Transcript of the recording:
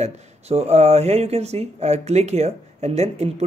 So here you can see, click here and then input.